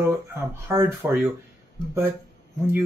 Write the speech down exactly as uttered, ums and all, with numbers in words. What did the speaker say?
Um, hard for you, but when you